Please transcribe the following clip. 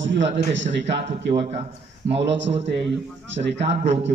وا دے شرکات کی وکا مولا څوته شرکات بو کی۔